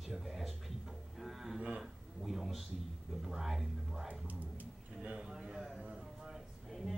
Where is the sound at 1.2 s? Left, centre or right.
Centre.